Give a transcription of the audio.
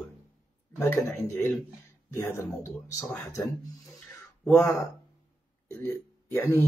ما كان عندي علم بهذا الموضوع صراحة. و يعني.